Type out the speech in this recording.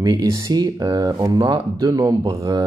Mais ici, on a deux nombres.